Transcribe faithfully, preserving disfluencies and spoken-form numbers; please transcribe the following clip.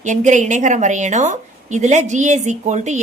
என்கிற இணைகரம் வரையணும். இதுல G is equal to.